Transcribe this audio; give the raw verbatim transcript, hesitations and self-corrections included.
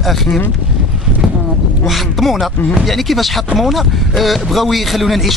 الأخير وحطمونا. يعني كيفاش حطمونا؟ آه، بغاو يخلونا نعيش.